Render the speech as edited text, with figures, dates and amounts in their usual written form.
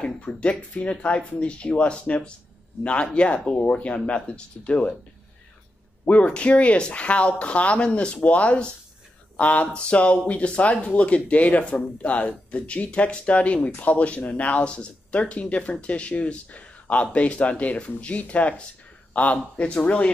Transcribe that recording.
And predict phenotype from these GWAS SNPs? Not yet, but we're working on methods to do it. We were curious how common this was, so we decided to look at data from the GTEx study, and we published an analysis of 13 different tissues based on data from GTEx. It's a really